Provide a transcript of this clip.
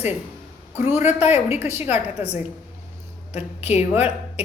असेल, क्रूरता एवढी कशी गाठत असेल, तर केवळ.